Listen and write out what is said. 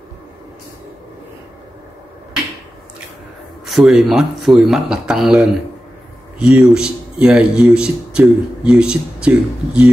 Fuemat, fuemat là tăng lên. Use chư, use chư.